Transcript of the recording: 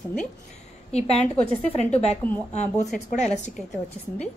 ఈ ప్యాంట్కి వచ్చేసి front back both sides కూడా ఎలాస్టిక్ అయితే వచ్చేసింది.